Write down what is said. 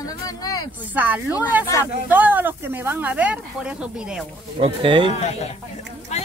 Saludos a todos los que me van a ver por esos videos. Ok.